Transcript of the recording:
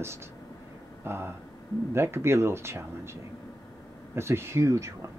That could be a little challenging. That's a huge one.